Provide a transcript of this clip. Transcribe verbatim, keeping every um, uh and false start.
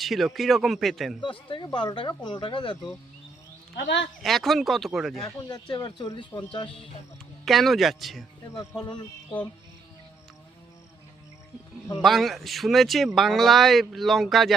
ছিল, কি রকম পেতেন? দশ থেকে বারো টাকা, পনেরো টাকা যেত। এখন কত করে যায়? এখন যাচ্ছে এবার চল্লিশ পঞ্চাশ। কেন যাচ্ছে? এবার ফলন কম। বাং শুনেছি বাংলায় লঙ্কা।